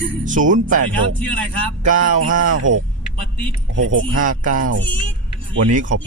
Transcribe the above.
086 ชื่ออะไรครับ 956 ปฏิ 6659 วันนี้ขอบ